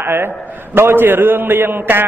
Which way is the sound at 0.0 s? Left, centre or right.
Right.